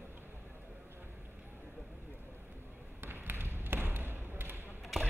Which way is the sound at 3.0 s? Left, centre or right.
Right.